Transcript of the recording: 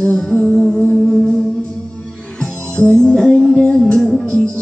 Quanh anh đã lâu.